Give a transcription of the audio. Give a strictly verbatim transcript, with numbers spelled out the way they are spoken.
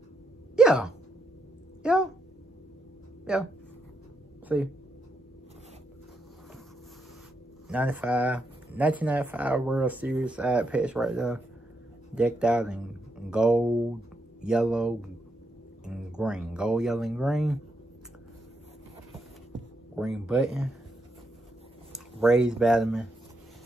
Yeah. Yeah. Yeah. See? ninety-five, nineteen ninety-five World Series side patch right there. Decked out in gold, yellow, and green. Gold, yellow, and green. Green button. Rays Battleman.